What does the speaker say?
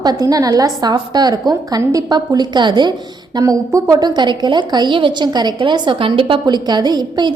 பார்த்திங்கன்னா நல்லா சாஃப்டாக இருக்கும், கண்டிப்பாக புளிக்காது. நம்ம உப்பு போட்டும் கரைக்கலை, கையை வச்சும் கரைக்கலை. ஸோ கண்டிப்பாக புளிக்காது. இப்போ இது.